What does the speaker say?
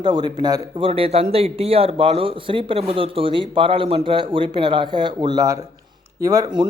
உறுப்பினர். இவருடைய தந்தை TR Balu Sriperumbudur தொகுதி பாராளுமன்ற உறுப்பினராக உள்ளார். இவர்.